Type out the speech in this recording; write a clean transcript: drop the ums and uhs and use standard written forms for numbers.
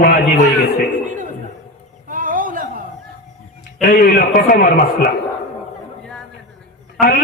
ওয়াজিব হয়ে গেছে। এই হইল কসমর মাসলা।